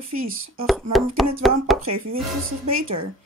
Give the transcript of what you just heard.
Vies. Ach, maar we kunnen het wel een pap geven. Je weet, voelt zich beter.